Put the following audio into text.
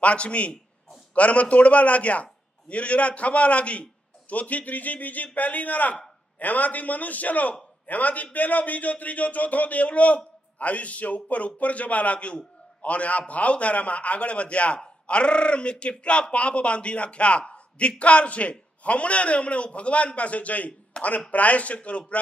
પાંચમી, કર્મ તોડવા લાગ્યા, નિર્જરા થવા લાગી. ચોથી, ત્રીજી, બીજી, પહેલી નરક, એમાંથી મનુષ્ય લોક, એમાંથી પેલો, બીજો, ત્રીજો, ચોથો દેવલોક. આયુષ્ય ઉપર ઉપર જવા લાગ્યું અને આ ભાવધારામાં આગળ વધ્યા. અર, મેં કેટલા પાપ બાંધી નાખ્યા, ધિક્કાર છે. હમણે ને હમણે હું ભગવાન પાસે જઈ અને પ્રાયશ્ચિત કરું.